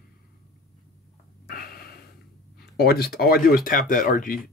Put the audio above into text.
Oh, all I do is tap that RG.